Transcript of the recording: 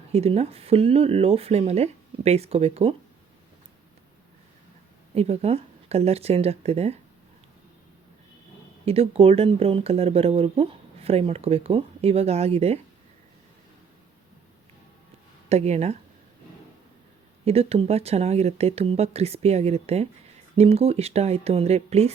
ಇದನ್ನು full low ಫ್ಲೇಮಲ್ಲೇ ಬೇಯಿಸ್ಕೋಬೇಕು. ಇವಾಗ ಕಲರ್ ಚೇಂಜ್ ಆಗ್ತಿದೆ. ಇದು golden brown colour ಬರೋವರೆಗೂ ಫ್ರೈ ಮಾಡ್ಕೋಬೇಕು. ಇವಾಗ ಆಗಿದೆ, ತೆಗೆಯೋಣ. ಇದು ತುಂಬ ಚೆನ್ನಾಗಿರುತ್ತೆ, ತುಂಬ ಕ್ರಿಸ್ಪಿಯಾಗಿರುತ್ತೆ. ನಿಮಗೂ ಇಷ್ಟ ಆಯಿತು ಅಂದರೆ ಪ್ಲೀಸ್.